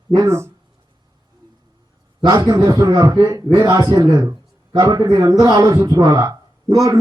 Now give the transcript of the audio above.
నేను రాజకీయం చేస్తున్నాను కాబట్టి వేరే ఆశయం లేదు. కాబట్టి మీరందరూ ఆలోచించుకోవాలా. ఇంకోటి.